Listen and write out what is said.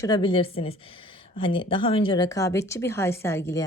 Şaşırabilirsiniz. Hani daha önce rekabetçi bir hal sergileyen